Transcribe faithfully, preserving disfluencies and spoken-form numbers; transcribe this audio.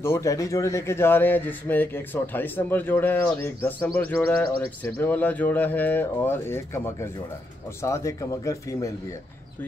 दो टैडी जोड़े लेके जा रहे हैं, जिसमें एक एक सौ अट्ठाईस नंबर जोड़ा है और एक दस नंबर जोड़ा है और एक सेबे वाला जोड़ा है और एक कमगर जोड़ा है और साथ एक कमगर फीमेल भी है। तो।